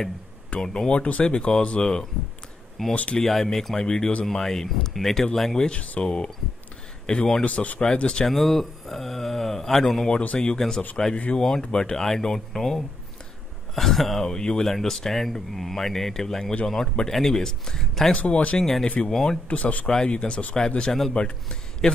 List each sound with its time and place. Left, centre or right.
0.6 s speech: left
2.9 s speech: left
3.2 s speech: centre
5.9 s speech: left
7.4 s speech: left
8.0 s speech: left
8.3 s speech: centre
10.3 s speech: left; by 14.2 s centre
14.2 s speech: centre
18.1 s speech: left
18.6 s speech: centre
19.4 s speech: left
20.1 s a man's voice: left